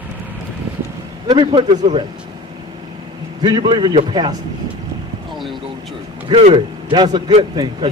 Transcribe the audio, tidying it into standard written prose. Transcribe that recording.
Let me put this away. Do you believe in your pastors? I don't even go to church. Good. That's a good thing, because